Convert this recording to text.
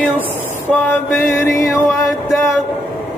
بالصبر.